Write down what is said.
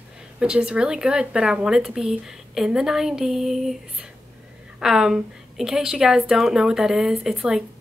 Which is really good, but I want it to be in the 90s. In case you guys don't know what that is, it's like